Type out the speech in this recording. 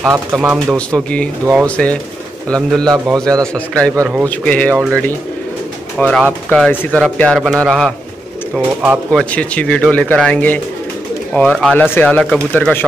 आप तमाम दोस्तों की दुआओं से अल्हम्दुलिल्लाह बहुत ज़्यादा सब्सक्राइबर हो चुके हैं ऑलरेडी, और आपका इसी तरह प्यार बना रहा तो आपको अच्छी अच्छी वीडियो लेकर आएंगे और आला से आला कबूतर का शौक़।